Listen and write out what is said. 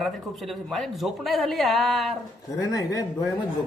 रात्री खूप सेलिब्रेशन, माझी झोप नाही झाली यार. खरं नाही काय, डोळ्यामध्ये झोप.